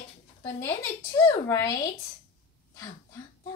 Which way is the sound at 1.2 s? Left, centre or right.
Centre.